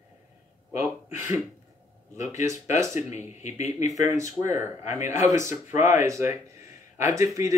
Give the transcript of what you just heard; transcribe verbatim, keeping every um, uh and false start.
Well, Lucas bested me. He beat me fair and square. I mean, I was surprised. Like, I've defeated